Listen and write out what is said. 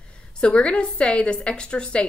So we're going to say this extra state.